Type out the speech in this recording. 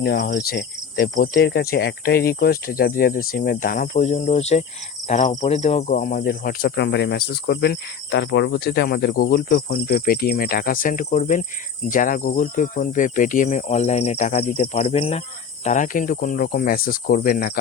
নেওয়া হয়েছে। তাই প্রত্যেকের কাছে একটাই রিকোয়েস্ট, যাদের যাদের সিমের দানা প্রয়োজন রয়েছে তারা ওপরে দেওয়া আমাদের হোয়াটসঅ্যাপ নাম্বারে মেসেজ করবেন। তার পরবর্তীতে আমাদের গুগল পে, ফোনপে, পেটিএমে টাকা সেন্ড করবেন। যারা গুগল পে, ফোনপে, পেটিএমে অনলাইনে টাকা দিতে পারবেন না তারা কিন্তু কোনো রকম মেসেজ করবেন না।